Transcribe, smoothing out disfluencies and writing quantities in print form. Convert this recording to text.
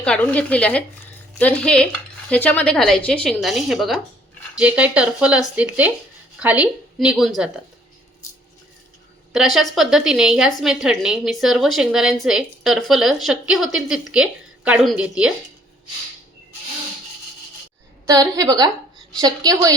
काढून घेतलेले आहेत. तर हे ह्याच्यामध्ये घालायचे शेंगदाणे. हे बघा, जे काही टरफल असतील ते खाली निघून जातात. तर अशाच पद्धतीने ह्याच मेथडने मी सर्व शेंगदाण्यांचे टरफल शक्य होतील तितके काढून घेते. तर हे बघा, शक्य होईल.